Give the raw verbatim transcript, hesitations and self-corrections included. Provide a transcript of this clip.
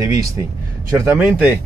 Visti. Certamente.